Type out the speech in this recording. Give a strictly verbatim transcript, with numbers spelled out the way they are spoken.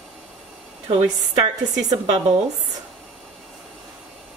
till we start to see some bubbles.